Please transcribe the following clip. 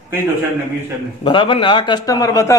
કહી દો સાહેબને, બીજું સાહેબને. બરાબર ને? આ કસ્ટમર બધા.